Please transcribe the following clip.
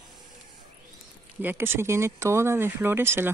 Ya que se llene toda de flores, se la